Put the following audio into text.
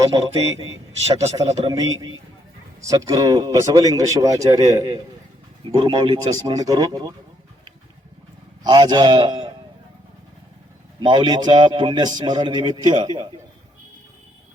मूर्ती षटस्थल ब्रह्मी सद्गुरू बसवलिंग शिवाचार्य गुरुमाऊलीचं स्मरण करून आज माऊलीचा पुण्यस्मरण निमित्त.